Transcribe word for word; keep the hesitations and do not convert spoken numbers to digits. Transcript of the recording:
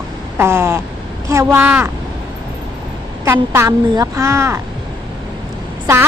แต่แค่ว่า กันตามเนื้อผ้า สา